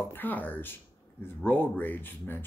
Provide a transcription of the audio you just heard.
Cars. Road rage is mentioned.